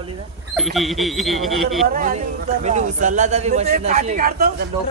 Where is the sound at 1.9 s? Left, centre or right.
Right.